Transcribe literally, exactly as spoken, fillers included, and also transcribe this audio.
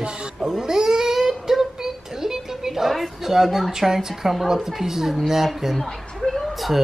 A little bit, a little bit off. So I've been trying to crumble up the pieces of the napkin to.